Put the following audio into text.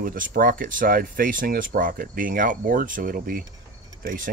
With the sprocket side facing the sprocket, being outboard, so it'll be facing.